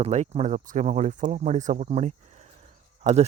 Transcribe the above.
Like ಮಾಡಿ, subscribe ಮಾಡ್ಕೊಳ್ಳಿ, follow ಮಾಡಿ, ಸಪೋರ್ಟ್ ಮಾಡಿ. ಆದಷ್ಟು.